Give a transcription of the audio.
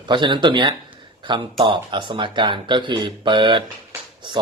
เพราะฉะนั้นตัวเนี้ยคำตอบอสมการก็คือเปิด